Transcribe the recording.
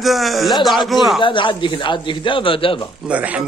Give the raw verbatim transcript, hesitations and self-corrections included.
لا لا لا نعديك نعديك دابا دابا. الله يرحم.